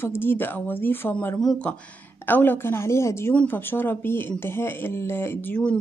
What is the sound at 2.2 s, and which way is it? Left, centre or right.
Speech, left.